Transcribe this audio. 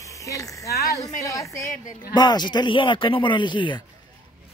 ¿Qué número va a ser? Va, si usted eligiera, ¿qué número elegía?